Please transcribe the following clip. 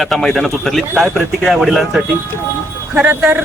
आता मैदानात उतरली, काय प्रतिक्रिया वडिलांसाठी? खरं तर.